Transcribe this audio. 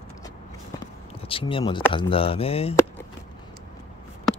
측면 먼저 닫은 다음에.